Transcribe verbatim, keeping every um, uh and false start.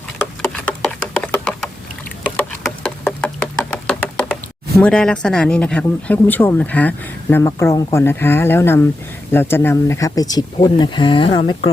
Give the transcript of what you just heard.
เมื่อได้ลักษณะนี้นะคะให้คุณผู้ชมนะคะนำมากรองก่อนนะคะ แล้วนำเราจะนำนะคะไปฉีดพ่นนะคะ เราไม่กร